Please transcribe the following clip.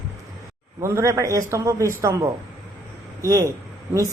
বন্ধুরা, এবার এ স্তম্ভ, বি স্তম্ভ। এ।